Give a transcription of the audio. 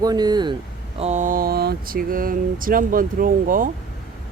이거는 지금 지난번 들어온 거.